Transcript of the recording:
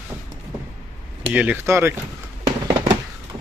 Є ліхтарик.